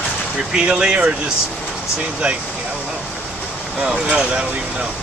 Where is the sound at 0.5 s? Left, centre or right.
Centre.